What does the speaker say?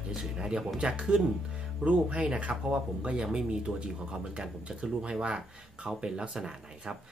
เฉยๆนะเดี๋ยวผมจะขึ้นรูปให้นะครับ เพราะว่าผมก็ยังไม่มีตัวจริงของเขาเหมือนกัน ผมจะขึ้นรูปให้ว่าเขาเป็นลักษณะไหนครับ